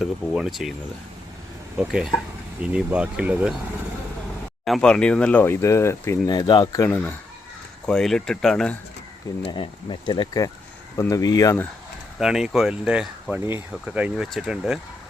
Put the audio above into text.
പോവുകയാണ് ചെയ്യുന്നത്. ഓക്കെ, ഇനി ബാക്കിയുള്ളത് ഞാൻ പറഞ്ഞിരുന്നല്ലോ, ഇത് പിന്നെ ഇതാക്കുകയാണെന്ന്, കൊയലിട്ടിട്ടാണ് പിന്നെ മെറ്റലൊക്കെ ഒന്ന് വീയാന്ന്. ഇതാണ് ഈ കൊയലിന്റെ പണി ഒക്കെ കഴിഞ്ഞ് വെച്ചിട്ടുണ്ട്.